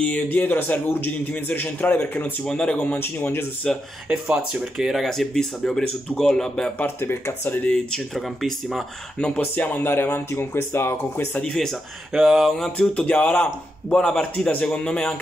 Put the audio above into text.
Dietro serve urge di un difensore centrale perché non si può andare con Mancini, con Jesus e Fazio, perché raga si è visto, abbiamo preso due gol, vabbè, a parte per cazzate dei centrocampisti, ma non possiamo andare avanti con questa difesa. Innanzitutto Diawara, buona partita secondo me, anche.